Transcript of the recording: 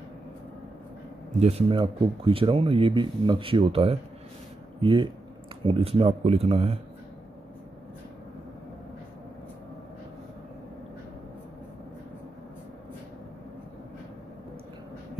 जैसे मैं आपको खींच रहा हूँ ना, ये भी नक्शी होता है ये, और इसमें आपको लिखना है।